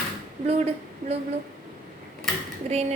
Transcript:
Blue it, blue blue green.